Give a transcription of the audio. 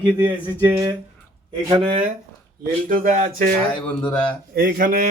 কি দিয়ে এসেছে, এখানে লিল্টুদা আছে। হাই বন্ধুরা। এইখানে।